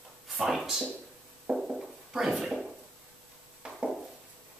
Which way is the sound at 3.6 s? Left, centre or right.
Centre.